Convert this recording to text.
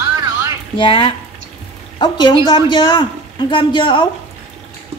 Rồi. Dạ. Út chịu ăn cơm chưa? Ăn cơm chưa Út?